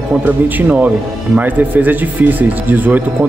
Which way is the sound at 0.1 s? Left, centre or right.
Right.